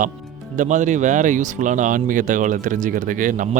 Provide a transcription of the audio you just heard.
இந்த மாதிரி வேறு யூஸ்ஃபுல்லான ஆன்மீக தகவலை தெரிஞ்சுக்கிறதுக்கு நம்ம